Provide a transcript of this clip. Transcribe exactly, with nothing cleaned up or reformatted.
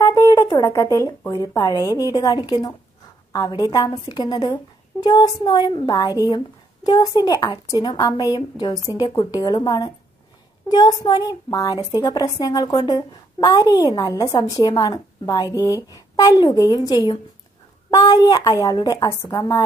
കഥയുടെ തുടക്കത്തിൽ ഒരു പഴയ വീട് കാണിക്കുന്നു. അവിടെ താമസിക്കുന്നത് ജോസ്മോനും ഭാര്യയും ജോസിന്റെ അച്ഛനും അമ്മയും ജോസിന്റെ കുട്ടികളുമാണ്. ജോസ്മോന് മാനസിക പ്രശ്നങ്ങൾ കൊണ്ട് ഭാര്യയെ നല്ല സംശയമാണ്. ഭാര്യയെ തല്ലുകയും ചെയ്യും. ഭാര്യ അയാളുടെ അസുഖം മാറാൻ.